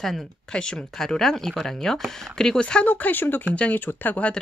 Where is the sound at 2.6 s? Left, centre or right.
Left.